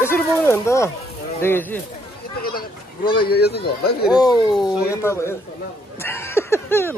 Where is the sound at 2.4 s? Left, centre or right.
Left.